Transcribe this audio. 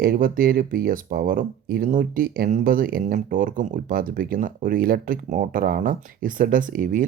77 PS പവറും 280 NM ടോർക്കും ഉൽപ്പാദിപ്പിക്കുന്ന ഒരു ഇലക്ട്രിക് മോട്ടറാണ് ZS EV.